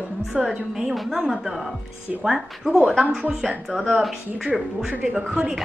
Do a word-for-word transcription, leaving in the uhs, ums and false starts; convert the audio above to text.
红色就没有那么的喜欢。如果我当初选择的皮质不是这个颗粒感。